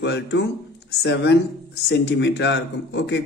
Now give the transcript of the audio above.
Equal to 7 சென்டிமீட்டராக இருக்கும். Okay.